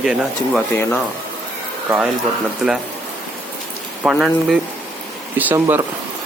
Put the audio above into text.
என்னாச்சுன்னு பார்த்தீங்கன்னா, காயல்பட்டினத்தில் 12 டிசம்பர்.